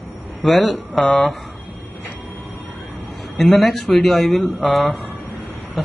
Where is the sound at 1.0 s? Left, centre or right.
Centre.